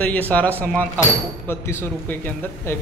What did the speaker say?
ये सारा सामान आपको 3200 रुपये के अंदर।